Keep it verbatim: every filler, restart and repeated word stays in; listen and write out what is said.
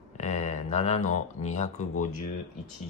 えー、ななのにひゃくごじゅういち。